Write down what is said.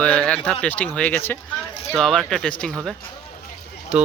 এক ধাপ টেস্টিং হয়ে গেছে, তো আবার একটা টেস্টিং হবে। তো।